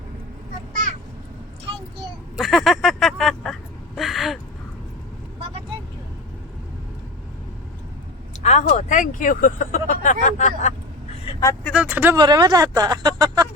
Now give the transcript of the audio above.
Papa, thank you. Baba, thank you. Aho, thank you. Thank you. Ati तुमचा number आहे म्हणा आता.